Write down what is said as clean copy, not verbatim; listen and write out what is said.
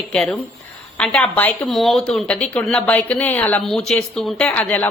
ఎక్కారు. అంటే ఆ బైక్ మూవ్ అవుతూ ఉంటుంది. ఇక్కడ ఉన్న బైక్ని అలా మూవ్ చేస్తూ ఉంటే అది ఎలా.